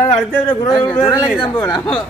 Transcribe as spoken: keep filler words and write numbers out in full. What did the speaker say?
அடுத்த குரல் தான் போகலாம்.